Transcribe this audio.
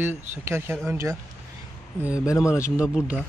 Sökerken önce benim aracım da burada.